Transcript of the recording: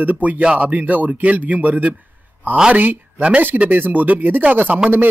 பொய்யா அப்படின்ற ஒரு கேள்வியும் வருது. ஆரி ரமேஷ் கிட்ட பேசும்போது எதுக்காக சம்பந்தமே